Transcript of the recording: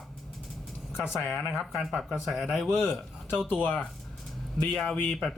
กระแสนะครับ การปรับกระแส driver เจ้าตัว DRV